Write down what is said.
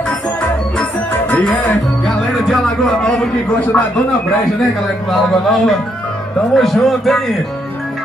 E é, galera de Alagoa Nova que gosta da Dona Breja, né, galera de Alagoa Nova? Tamo junto, hein?